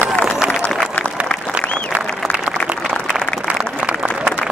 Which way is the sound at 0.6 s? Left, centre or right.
Left.